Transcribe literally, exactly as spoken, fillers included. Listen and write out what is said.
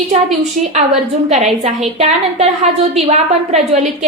च्या दिवशी आवर्जून करायचा आहे. त्यानंतर हा जो दिवा आपण प्रज्वलित.